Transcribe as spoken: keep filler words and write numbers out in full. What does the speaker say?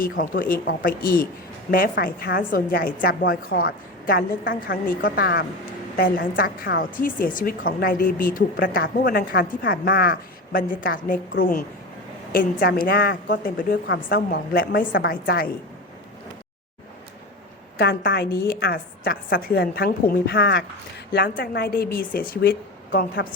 ของตัวเองออกไปอีก แม้ฝ่ายค้านส่วนใหญ่จะบอยคอตการเลือกตั้งครั้งนี้ก็ตาม แต่หลังจากข่าวที่เสียชีวิตของนายเดบีถูกประกาศเมื่อวันอังคารที่ผ่านมา บรรยากาศในกรุง เอนจาเมนาก็เต็มไปด้วยความเศร้าหมองและไม่สบายใจ การตายนี้อาจจะสะเทือนทั้งภูมิภาค หลังจากนายเดบีเสียชีวิต กองทัพ